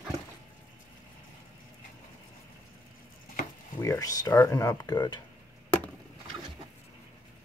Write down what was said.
We are starting up good.